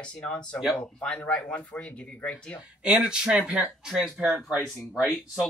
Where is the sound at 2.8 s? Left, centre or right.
Centre.